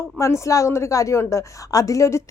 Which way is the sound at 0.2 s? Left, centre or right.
Left.